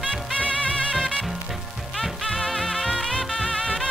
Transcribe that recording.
(no speech)